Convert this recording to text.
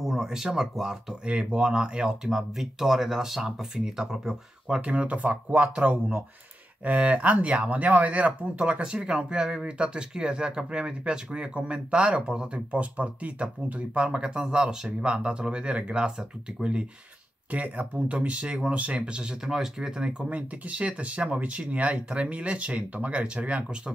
1 e siamo al quarto e buona e ottima vittoria della Samp finita proprio qualche minuto fa, 4-1. Andiamo a vedere appunto la classifica. Non prima vi invitato a iscrivervi alla campanella, mi piace, quindi a commentare. Ho portato il post partita appunto di Parma Catanzaro, se vi va andatelo a vedere, grazie a tutti quelli che appunto mi seguono sempre. Se siete nuovi scrivete nei commenti chi siete. Siamo vicini ai 3100, magari ci arriviamo con questo.